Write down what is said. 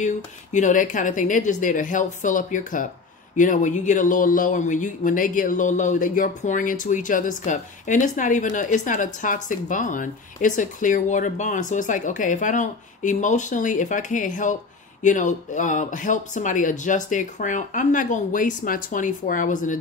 You know, that kind of thing. They're just there to help fill up your cup. You know, when you get a little low and when they get a little low, that you're pouring into each other's cup. And it's not even it's not a toxic bond. It's a clear water bond. So it's like, okay, if I don't emotionally, if I can't help, you know, help somebody adjust their crown, I'm not going to waste my 24 hours in a